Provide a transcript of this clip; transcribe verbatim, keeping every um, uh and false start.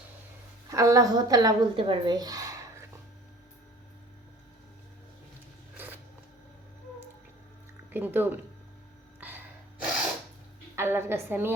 আল্লাহ তাআলা বলতে পারবে। কিন্তু আল্লাহর কাছে আমি।